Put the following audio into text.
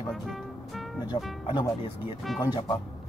Gate. No drop a nobody else gate. Him come drop a.